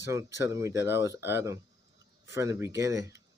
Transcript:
Him telling me that I was Adam from the beginning.